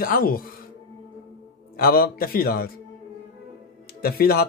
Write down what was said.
Auch. Aber der Fehler halt. Der Fehler hat.